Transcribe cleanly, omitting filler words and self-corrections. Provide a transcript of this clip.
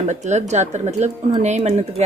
मतलब जातर मतलब उन्होंने मन्नत।